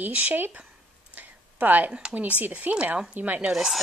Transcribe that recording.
shape, but when you see the female, you might notice a